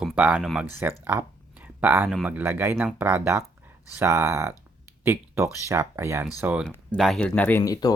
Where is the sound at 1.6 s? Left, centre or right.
Right.